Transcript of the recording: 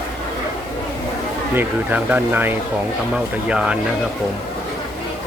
นี่คือทางด้านในของธรรมอุทยานนะครับผม